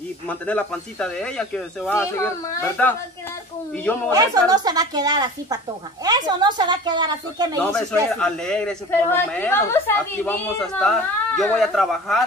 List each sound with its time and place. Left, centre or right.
0.3 s a man's voice: centre
4.1 s speech: centre
7.7 s a man's voice: centre